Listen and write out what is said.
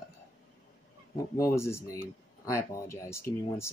What was his name? I apologize. Give me 1 second.